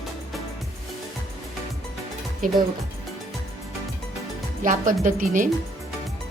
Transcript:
हे बघा, या पद्धतीने.